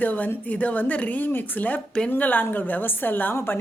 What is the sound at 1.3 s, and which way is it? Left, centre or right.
A woman's voice, left.